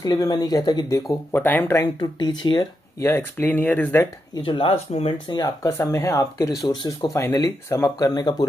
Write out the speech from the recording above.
के लिए भी मैं नहीं कहता कि देखो, what I am trying to teach here या explain here is that ये जो लास्ट मोमेंट्स हैं ये आपका समय है आपके रिसोर्सेज को finally sum up करने का, पूरे।